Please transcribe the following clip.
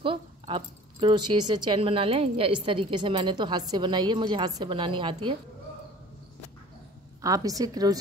को आप क्रोशिए से चैन बना लें या इस तरीके से, मैंने तो हाथ से बनाई है, मुझे हाथ से बनानी आती है। आप इसे क्रोशिए।